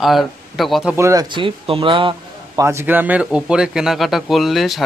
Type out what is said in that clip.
আর একটা কথা বলে রাখছি, তোমরা 5 গ্রামের ওপরে কেনাকাটা করলে।